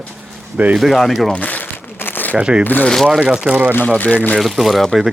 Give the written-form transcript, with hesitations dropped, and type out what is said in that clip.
ഇത് കാണിക്കണമെന്ന്. പക്ഷേ ഇതിന് ഒരുപാട് കസ്റ്റമർ വരുന്നത് അദ്ദേഹം ഇങ്ങനെ എടുത്തു പറയാം. അപ്പോൾ ഇത്.